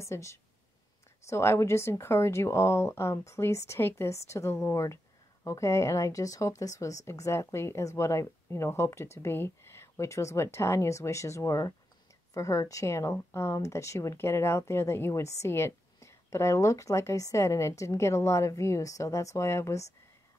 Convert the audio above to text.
Message. So I would just encourage you all, please take this to the Lord, okay? And I just hope this was exactly as what I hoped it to be, which was what Tanya's wishes were for her channel, that she would get it out there, that you would see it. But I looked, like I said, and it didn't get a lot of views, so that's why I was